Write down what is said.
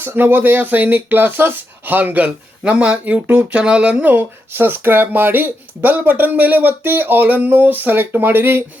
Navodaya Sainik classes Hangal. ನಮ್ಮ YouTube ಚಾನಲನ್ನು subscribe ಮಾಡಿ, ಬೆಲ್ ಬಟನ್ ಮೇಲೆ ಒತ್ತಿ ಆಲನ್ನು ಸೆಲೆಕ್ಟ್ ಮಾಡಿರಿ.